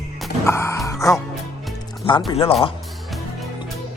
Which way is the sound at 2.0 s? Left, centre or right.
Centre.